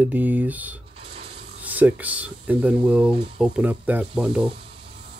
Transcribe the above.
These 6, and then we'll open up that bundle.